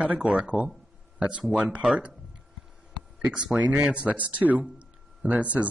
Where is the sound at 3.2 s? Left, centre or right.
Centre.